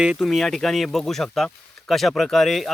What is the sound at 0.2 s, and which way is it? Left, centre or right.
Speech, centre.